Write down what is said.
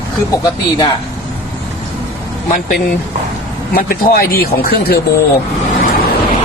คือปกติน่ะ มันเป็นท่อไอดีของเครื่องเทอร์โบ